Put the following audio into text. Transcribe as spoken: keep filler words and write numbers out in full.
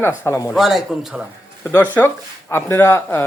আসসালামু আলাইকুম। ওয়ালাইকুম সালাম। তো দর্শক, আপনারা।